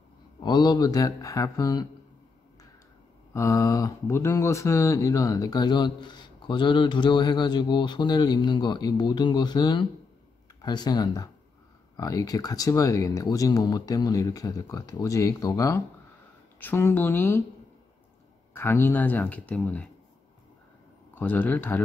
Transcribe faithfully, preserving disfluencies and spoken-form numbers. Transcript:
All of that happen. 아, 모든 것은 일어난다. 그러니까 이런 거절을 두려워해가지고 손해를 입는 것, 이 모든 것은 발생한다. 아, 이렇게 같이 봐야 되겠네. 오직 뭐뭐 때문에 이렇게 해야 될 것 같아. 오직 너가 충분히 강인하지 않기 때문에 거절을 다룰.